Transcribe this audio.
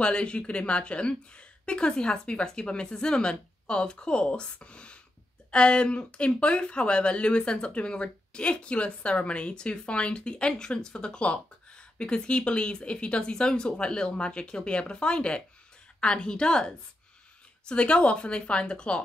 Well as you could imagine, because he has to be rescued by Mrs. Zimmermann, of course. In both, however, Lewis ends up doing a ridiculous ceremony to find the entrance for the clock, because he believes if he does his own sort of like little magic, he'll be able to find it. And he does. So they go off and they find the clock.